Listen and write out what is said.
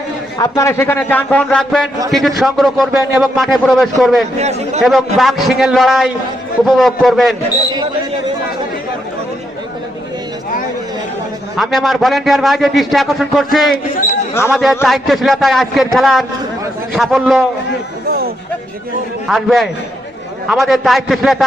আপনারা সেখানে যানবাহন রাখবেন, টিকিট সংগ্রহ করবেন এবং মাঠে প্রবেশ করবেন এবং বাঘ সিংহের লড়াই উপভোগ করবেন। আমি আমার ভলেন্টিয়ার ভাইদের দৃষ্টি আকর্ষণ করছি, আমাদের দায়িত্বশীলতায় আজকের খেলার সাফল্য আসবে। আমাদের দায়িত্বশীলতা।